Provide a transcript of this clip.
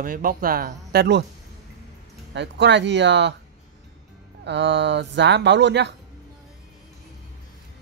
Mới bóc ra test luôn. Đấy, con này thì giá em báo luôn nhá.